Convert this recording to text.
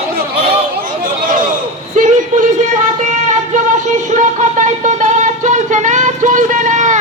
Civic পুলিশের হাতে রাজ্যবাসীর সুরক্ষার দায়িত্ব দেওয়া চলছে না, চলবে না।